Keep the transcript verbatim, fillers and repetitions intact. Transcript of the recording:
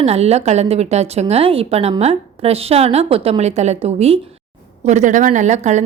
நல்லா கலந்து விட்டாச்சுங்க. இப்போ நம்ம ஃப்ரெஷ்ஷான கொத்தமல்லி தழை தூவி ஒரு தடவை நல்லா கலந்து.